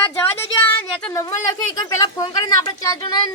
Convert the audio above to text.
જવા દેજો. આ ને તો નંબર લખ્યો, એક પેલા ફોન કરીને આપણે ચાર જણા.